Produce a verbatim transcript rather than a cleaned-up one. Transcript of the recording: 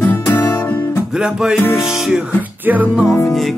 Для поющих терновник.